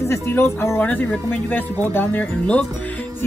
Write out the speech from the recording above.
Estilos. I would honestly recommend you guys to go down there and look. See.